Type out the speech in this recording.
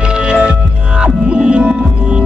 (no speech)